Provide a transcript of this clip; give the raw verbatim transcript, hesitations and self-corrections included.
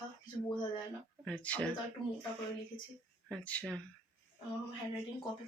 কিছু বোঝা যায় না। আচ্ছা। আমি তো একটু মোটা করে লিখেছি। আচ্ছা। আমার hand writing copy.